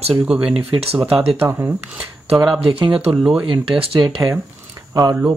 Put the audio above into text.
सभी को बेनिफिट्स बता देता हूँ। तो अगर आप देखेंगे तो लो इंटरेस्ट रेट है और लो।